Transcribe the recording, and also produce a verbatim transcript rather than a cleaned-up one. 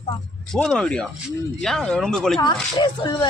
போதுமா வீடியோ? ஏன் ரொம்ப கொலைக்குமா? டாக்டரே சொல்லுவார்.